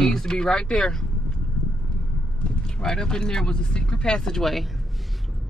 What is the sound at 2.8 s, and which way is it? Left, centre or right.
Speech, centre.